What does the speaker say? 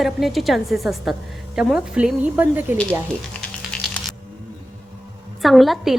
करपण्याचे chances असतात, त्यामुळं flame ही बंद केलेली आहे. चांगला तेल.